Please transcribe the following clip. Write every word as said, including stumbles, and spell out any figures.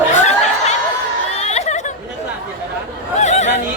ไม่ใช่สละเสียงแล้วนะงานนี้